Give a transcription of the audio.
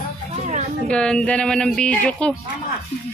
Ganda naman ng video ko.